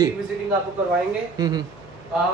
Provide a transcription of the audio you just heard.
Visiting आपको करवाएंगे।